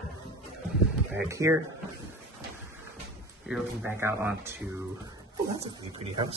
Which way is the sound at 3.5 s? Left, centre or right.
Centre.